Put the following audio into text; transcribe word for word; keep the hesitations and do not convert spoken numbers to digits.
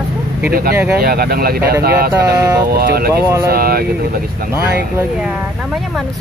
Hidupnya kan. Ya, kadang lagi di atas, kadang di bawah, lagi terjun bawah lagi, susah gitu, lagi senang naik lagi. Iya, namanya manusia.